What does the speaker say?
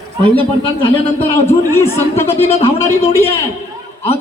पहिलं पडतान झाल्यानंतर अजूनही संथगतीनं धावणारी जोडी आहे.